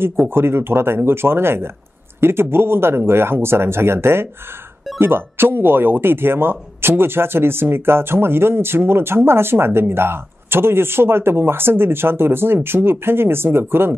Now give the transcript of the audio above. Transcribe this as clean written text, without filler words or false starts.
입고 거리를 돌아다니는 걸 좋아하느냐 이거야. 이렇게 물어본다는 거예요. 한국 사람이 자기한테. 2번 中国有地铁吗? 중국에 지하철이 있습니까? 정말 이런 질문은 정말 하시면 안 됩니다. 저도 이제 수업할 때 보면 학생들이 저한테 그래. 선생님, 중국에 편의점이 있습니까? 그런